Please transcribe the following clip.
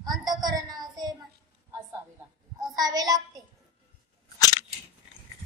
अंतःकरण असे असावे लागते. असावे लागते.